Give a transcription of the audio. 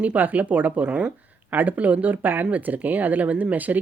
பாகில் போட போகிறோம். அடுப்பில் வந்து ஒரு பேன் வச்சுருக்கேன். அதில் வந்து மெஷரிங்.